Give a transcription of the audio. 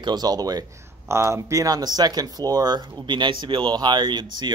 Goes all the way. Being on the second floor, it would be nice to be a little higher. You'd see